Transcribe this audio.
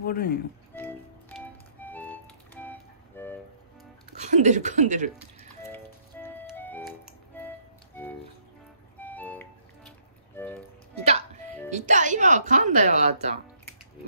るんよ。噛んでる噛んでる。いたいた、今は噛んだよ、あーちゃん。